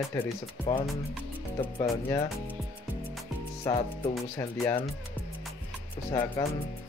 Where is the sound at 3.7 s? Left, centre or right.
Centre.